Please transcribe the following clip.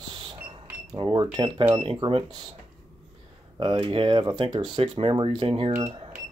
Or 10th pound increments. You have, I think there's 6 memories in here.